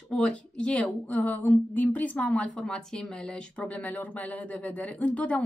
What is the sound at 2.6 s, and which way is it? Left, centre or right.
Speech, centre.